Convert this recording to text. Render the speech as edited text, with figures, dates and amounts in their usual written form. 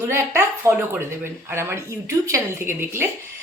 একটা ফলো করে দেবেন, আর আমার ইউটিউব চ্যানেল থেকে দেখলে।